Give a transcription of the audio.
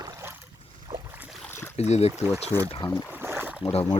এই যে দেখতে পাচ্ছ ধান মোটামুটি।